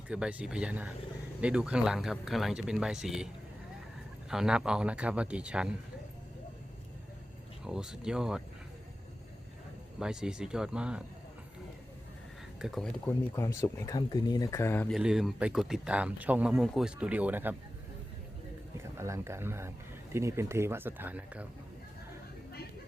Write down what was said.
คือใบสีพญานาคนี่ดูข้างหลังครับ ข้างหลังจะเป็นใบสี เอานับเอานะครับว่ากี่ชั้น โอ้สุดยอด ใบสีสุดยอดมาก ก็ขอให้ทุกคนมีความสุขในค่ำคืนนี้นะครับ อย่าลืมไปกดติดตามช่องมะม่วงกล้วยสตูดิโอนะครับ นี่ครับอลังการมากที่นี่เป็นเทวสถานนะครับ